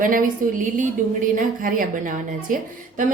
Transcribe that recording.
બનાવીશું લીલી ડુંગળીના ખારિયા બનાવવાના છે. તમે.